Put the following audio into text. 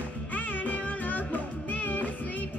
And even love won't me to sleep.